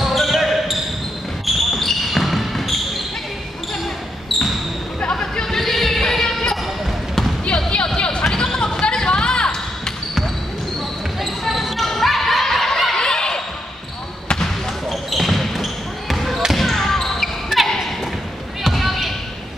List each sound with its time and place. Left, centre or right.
0.0 s basketball bounce: centre
4.3 s basketball bounce: centre
5.1 s a sound: centre
5.6 s music: centre
7.4 s a sound: left
8.8 s basketball bounce: left
11.1 s basketball bounce: centre
14.4 s basketball bounce: centre
18.6 s basketball bounce: centre